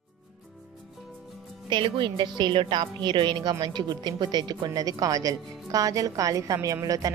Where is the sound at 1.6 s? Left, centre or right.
Right.